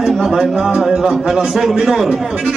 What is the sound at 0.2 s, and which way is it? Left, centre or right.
A man's voice, centre.